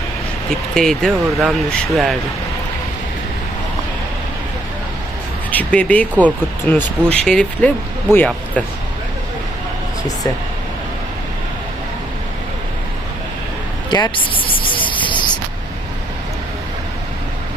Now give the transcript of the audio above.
Dipteydi, oradan düşüverdi. Küçük bebeği korkuttunuz. Bu Şerif'le bu yaptı. İkisi. Gel pis pis pis pis.